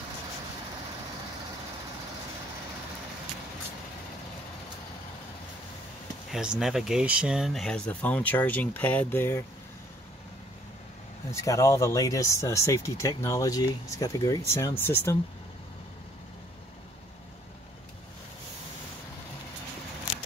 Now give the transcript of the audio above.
Has navigation, has the phone charging pad there. It's got all the latest safety technology. It's got the great sound system.